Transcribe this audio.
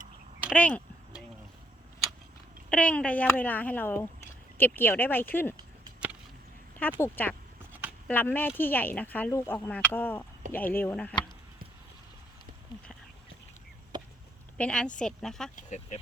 เร่ง เร่งระยะเวลาให้เราเก็บเกี่ยวได้ไวขึ้น ถ้าปลูกจาก ลำแม่ที่ใหญ่นะคะ ลูกออกมาก็ใหญ่เร็วนะคะ เป็นอันเสร็จนะคะ เสร็จเรียบ